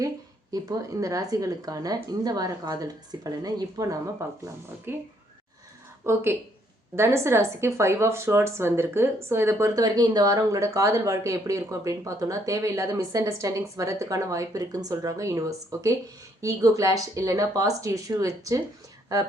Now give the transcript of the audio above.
இப்போ இந்த ராசிகளுக்கான இந்த வார காதல் ராசி பலனை இப்போ நாம் பார்க்கலாம். ஓகே, தனுசு ராசிக்கு 5 ஆஃப் ஷோர்ட்ஸ் வந்திருக்கு. ஸோ இதை பொறுத்த வரைக்கும் இந்த வாரம் உங்களோட காதல் வாழ்க்கை எப்படி இருக்கும் அப்படின்னு பார்த்தோம்னா, தேவையில்லாத மிஸ் அண்டர்ஸ்டாண்டிங்ஸ் வரதுக்கான வாய்ப்பு இருக்குன்னு சொல்கிறாங்க universe. Okay, ego clash இல்லைன்னா பாஸ்ட் இஷ்யூ வச்சு.